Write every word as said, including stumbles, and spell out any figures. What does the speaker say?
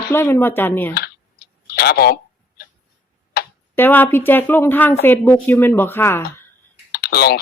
เลยแม่นบ่จ้ะเนี่ย ครับผม แต่ว่าพี่แจ็คลงทาง Facebook อยู่แม่นบ่ค่ะ ลง